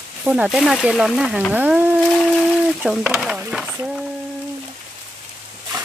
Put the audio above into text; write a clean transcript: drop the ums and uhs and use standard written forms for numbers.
Cô nào tới nào chơi lon na hàng ơ trộn đi lò đi sơ.